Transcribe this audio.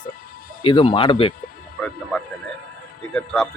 ಇದು ಮಾಡಬೇಕು. ಪ್ರಯತ್ನ ಮಾಡ್ತೇನೆ. ಈಗ ಟ್ರಾಫಿಕ್.